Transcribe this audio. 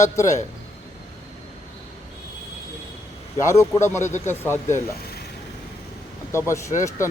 ಯಾತ್ರೆ ಯಾರೂ ಕೂಡ ಮರೆಯೋದಕ್ಕೆ ಸಾಧ್ಯ ಇಲ್ಲ ಅಂತ ಒಬ್ಬ ಶ್ರೇಷ್ಠ.